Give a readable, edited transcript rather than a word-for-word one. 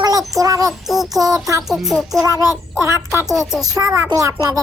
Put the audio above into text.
কিভাবে কি খেয়ে থাকিছি, কিভাবে রাত কাটিয়েছি, সব আমি আপনাদের।